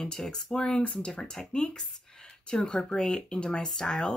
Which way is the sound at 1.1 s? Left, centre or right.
Centre.